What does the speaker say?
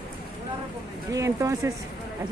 Bien, entonces,